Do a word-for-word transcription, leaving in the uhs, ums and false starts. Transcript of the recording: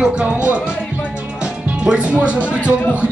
Кого? Быть может быть, он бухнет.